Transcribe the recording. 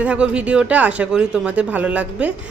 থাকো ভিডিওটা, আশা করি তোমাদের ভালো লাগবে।